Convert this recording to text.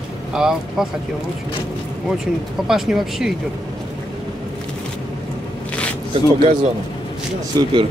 А в пахоте он очень, очень, по пашне вообще идет. Как по газону. Супер.